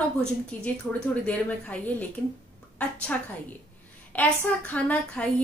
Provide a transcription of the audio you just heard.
भोजन कीजिए, थोड़ी थोड़ी देर में खाइए, लेकिन अच्छा खाइए, ऐसा खाना खाइए।